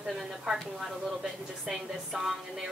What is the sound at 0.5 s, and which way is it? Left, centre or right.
Speech, centre.